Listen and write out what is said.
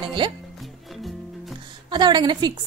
അതവിടെ ഇങ്ങനെ ഫിക്സ്.